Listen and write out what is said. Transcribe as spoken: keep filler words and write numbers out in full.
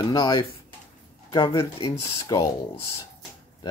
A knife covered in skulls.